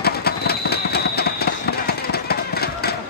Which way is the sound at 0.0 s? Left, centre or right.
Left.